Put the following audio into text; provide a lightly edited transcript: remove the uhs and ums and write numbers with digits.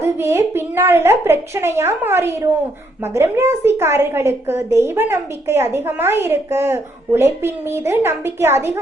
அதுவே பின்னால பிரச்சனையா மாறிடும். மகரம் ராசிக்காரர்களுக்கு தெய்வ நம்பிக்கை அதிகமா இருக்கு. உழைப்பின் மீது நம்பிக்கை அதிகம்.